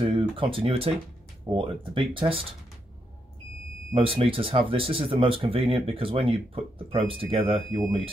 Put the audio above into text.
To continuity, or the beep test. Most meters have this. This is the most convenient because when you put the probes together, your meter